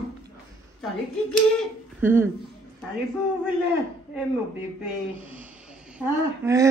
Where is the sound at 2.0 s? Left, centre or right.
Centre.